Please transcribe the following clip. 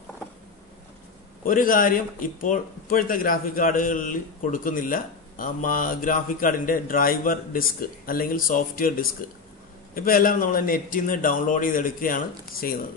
ഒരു കാര്യം ഇപ്പോഴത്തെ ഗ്രാഫിക് കാർഡുകളിൽ കൊടുക്കുന്നില്ല, ഗ്രാഫിക് കാർഡിന്റെ ഡ്രൈവർ ഡിസ്ക് അല്ലെങ്കിൽ സോഫ്റ്റ്വെയർ ഡിസ്ക്. ഇപ്പോൾ എല്ലാം നമ്മൾ നെറ്റിൽ നിന്ന് ഡൗൺലോഡ് ചെയ്തെടുക്കുകയാണ് ചെയ്യുന്നത്.